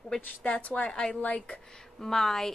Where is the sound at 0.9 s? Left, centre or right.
Left.